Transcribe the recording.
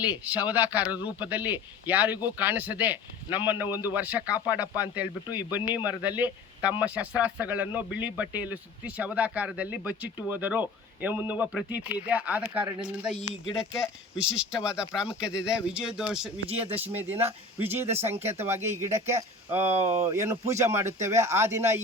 ಶವದಾಕಾರ ರೂಪದಲ್ಲಿ ಯಾರಿಗೂ ಕಾಣಿಸದೆ ನಮ್ಮನ್ನು ಒಂದು ವರ್ಷ ಕಾಪಾಡಪ್ಪ ಅಂತ ಹೇಳ್ಬಿಟ್ಟು ಈ ಬನ್ನಿ ಮರದಲ್ಲಿ ತಮ್ಮ ಶಸ್ತ್ರಾಸ್ತ್ರಗಳನ್ನು ಬಿಳಿ ಬಟ್ಟೆಯಲ್ಲಿ ಸುತ್ತಿ ಶವದಾಕಾರದಲ್ಲಿ ಬಚ್ಚಿಟ್ಟು ಹೋದರು ಎನ್ನುವ ಪ್ರತೀತಿ ಇದೆ. ಆದ ಕಾರಣದಿಂದ ಈ ಗಿಡಕ್ಕೆ ವಿಶಿಷ್ಟವಾದ ಪ್ರಾಮುಖ್ಯತೆ ಇದೆ. ವಿಜಯದಶಮಿ ದಿನ ವಿಜಯದ ಸಂಕೇತವಾಗಿ ಈ ಗಿಡಕ್ಕೆ ಏನು ಪೂಜೆ ಮಾಡುತ್ತೇವೆ. ಆ ದಿನ.